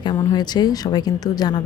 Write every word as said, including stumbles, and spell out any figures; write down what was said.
কেমন হয়েছে সবাই কিন্তু জানাবেন।